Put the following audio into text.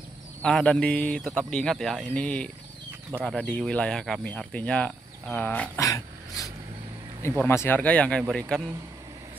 Dan tetap diingat ya, ini berada di wilayah kami. Artinya informasi harga yang kami berikan.